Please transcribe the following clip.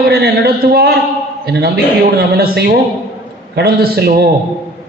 என்னை நடத்துவார் என்ற நம்பிக்கையோடு நாம் என்ன செய்வோம்? கடந்து செல்வோம்.